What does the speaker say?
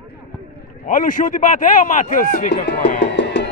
Olha o chute, bateu, Matheus fica com ela.